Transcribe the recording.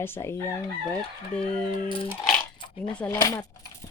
Sa iyang birthday. Ingna salamat.